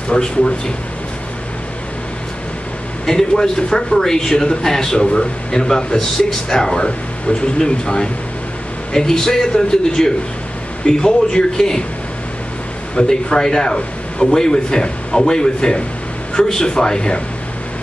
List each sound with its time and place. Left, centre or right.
0.1 s a man's voice: centre
3.1 s a man's voice: centre
12.9 s a man's voice: centre